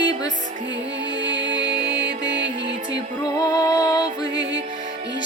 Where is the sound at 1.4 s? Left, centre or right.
Right.